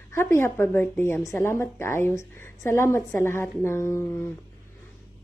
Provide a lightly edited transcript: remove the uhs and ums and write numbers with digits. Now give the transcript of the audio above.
Happy happy birthday, Yam. Salamat kaayo. Salamat sa lahat ng